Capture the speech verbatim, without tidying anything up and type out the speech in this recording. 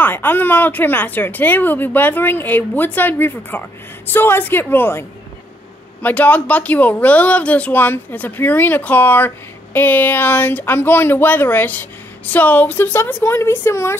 Hi, I'm the Model Train Master, and today we'll be weathering a Woodside Reefer car. So let's get rolling. My dog Bucky will really love this one. It's a Purina car, and I'm going to weather it. So some stuff is going to be similar.